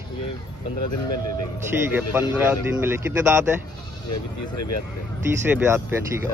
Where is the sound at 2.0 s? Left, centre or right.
Centre.